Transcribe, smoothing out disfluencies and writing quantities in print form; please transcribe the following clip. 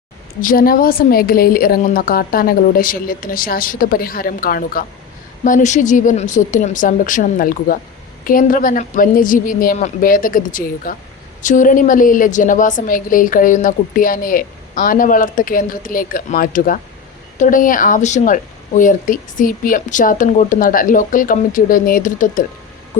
ജനവാസ മേഖലയിൽ ഇറങ്ങുന്ന കാട്ടാനകളുടെ ശല്യത്തിന് ശാശ്വത പരിഹാരം കാണുക, മനുഷ്യജീവനും സ്വത്തിനും സംരക്ഷണം നൽകുക, കേന്ദ്രവനം വന്യജീവി നിയമം ഭേദഗതി ചെയ്യുക, ചൂരണിമലയിലെ ജനവാസ മേഖലയിൽ കഴിയുന്ന കുട്ടിയാനയെ ആന വളർത്ത കേന്ദ്രത്തിലേക്ക് മാറ്റുക തുടങ്ങിയ ആവശ്യങ്ങൾ ഉയർത്തി CPM Chathankottunada local കമ്മിറ്റിയുടെ നേതൃത്വത്തിൽ.